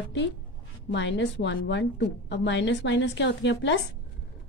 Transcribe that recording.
30 minus 112। अब minus minus क्या होती है, प्लस।